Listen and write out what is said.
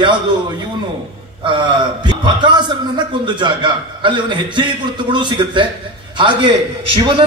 ಯಾವುದು ಇವನು ಬಕಾಸುರನನ್ನ ಕೊಂದು ಜಾಗ, ಅಲ್ಲಿ ಅವನ ಹೆಜ್ಜೆಯ ಗುರುತುಗಳು ಸಿಗುತ್ತೆ. ಹಾಗೆ ಶಿವನ.